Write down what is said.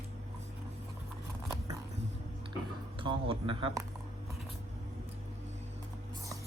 ท่อหดนะครับ